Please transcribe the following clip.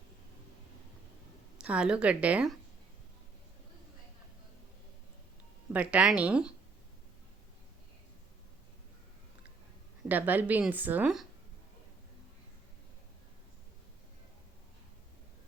ಆಲೂಗಡ್ಡೆ, ಬಟಾಣಿ, double beans.